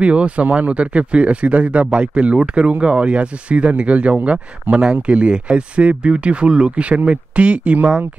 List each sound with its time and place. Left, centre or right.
0.0 s speech: right
4.7 s speech: right
5.0 s speech: right